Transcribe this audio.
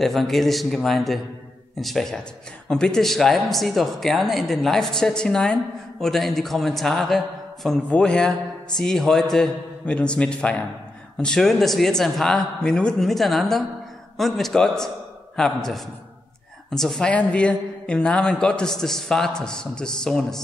Der evangelischen Gemeinde in Schwechat. Und bitte schreiben Sie doch gerne in den Live-Chat hinein oder in die Kommentare, von woher Sie heute mit uns mitfeiern. Und schön, dass wir jetzt ein paar Minuten miteinander und mit Gott haben dürfen. Und so feiern wir im Namen Gottes des Vaters und des Sohnes.